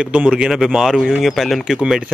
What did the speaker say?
एक दो मुर्गियाँ ना बीमार हुई हुई हैं, पहले उनकी कोई मेडिसिन।